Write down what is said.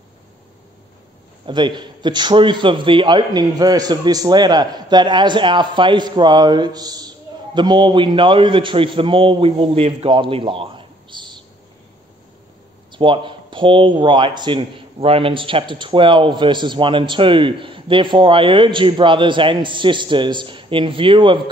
The truth of the opening verse of this letter, that as our faith grows, the more we know the truth, the more we will live godly lives. It's what Paul writes in Romans chapter 12, verses 1 and 2. Therefore I urge you, brothers and sisters, in view of